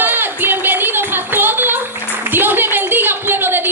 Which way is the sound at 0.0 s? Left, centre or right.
Right.